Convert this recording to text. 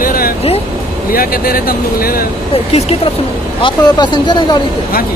ले रहे हैं। जी लिया के दे रहे थे, हम लोग ले रहे हैं। किसकी तरफ से? आप पैसेंजर हैं गाड़ी के? हाँ जी।